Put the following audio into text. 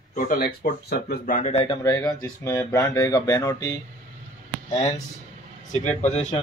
Total export surplus branded item रहेगा, जिसमें brand रहेगा बेनोटी, hence, secret possession.